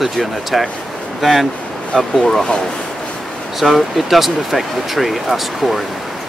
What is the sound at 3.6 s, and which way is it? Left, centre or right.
Speech, centre.